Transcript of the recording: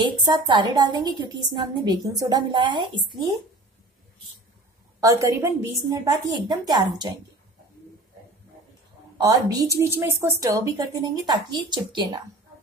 एक साथ सारे डाल देंगे क्योंकि इसमें हमने बेकिंग सोडा मिलाया है इसलिए। और करीबन 20 मिनट बाद ये एकदम तैयार हो जाएंगे। और बीच बीच में इसको स्टर भी करते रहेंगे ताकि ये चिपके ना।